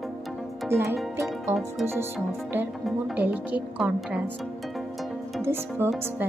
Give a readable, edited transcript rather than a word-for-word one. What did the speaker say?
Light pink offers a softer, more delicate contrast. This works well.